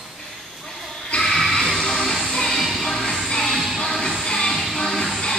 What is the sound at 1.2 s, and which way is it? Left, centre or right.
Music, centre.